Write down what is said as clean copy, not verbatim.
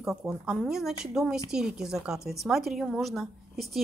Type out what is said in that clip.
Как он. А мне, значит, дома истерики закатывает. С матерью можно истерики.